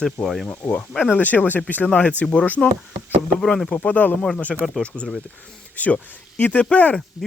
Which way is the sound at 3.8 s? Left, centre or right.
Left.